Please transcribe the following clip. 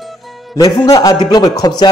Lefunga RD block bai khopjak.